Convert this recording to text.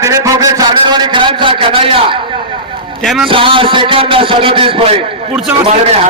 दिलीप भोगले चांदरवाडीकरांचा कन्हैया. त्यानंतर 6 second 37 point. पुढचं. तुम्हाला मी.